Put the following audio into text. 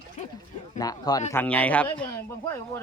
นครครั้งใหญ่ครับ บังไฟบ่